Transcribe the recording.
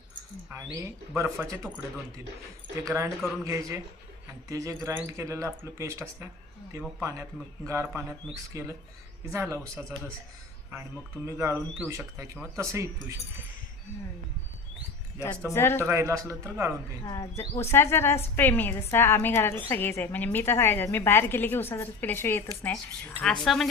आणि बर्फाचे तुकडे दोन तीन, ते ग्राइंड करून घ्यायचे आणि ते जे ग्राइंड केलेलं आपलं पेस्ट असतं ते मग गार पाण्यात मिक्स केलं की झाला उसाचा रस. आणि मग तुम्ही गाळून पिऊ शकता किंवा तसंही पिऊ शकता. जास्त मोठं राहिलं असलं तर गाळून प्यायचं. उसाचा रस प्रेमी जसं आम्ही घरातले सगळेच आहे, म्हणजे मी तर सगळ्याच, मी बाहेर गेले की उसाचा रस पिल्याशिवाय येतच नाही असं म्हणजे.